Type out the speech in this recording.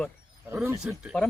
Param Shetty.